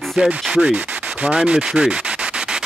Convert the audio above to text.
Said tree. Climb the tree.